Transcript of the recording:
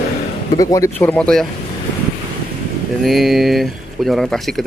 Bebek modif Supermoto ya. Ini punya orang Tasik.